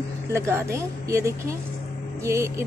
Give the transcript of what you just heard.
लगा दें। ये देखें, ये।